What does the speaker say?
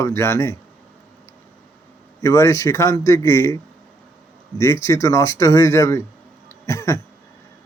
জানে। এবারে সেখান থেকে দেখছে তো নষ্ট হয়ে যাবে।